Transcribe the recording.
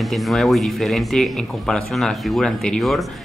Nuevo y diferente en comparación a la figura anterior.